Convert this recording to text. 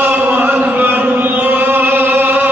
أكبر.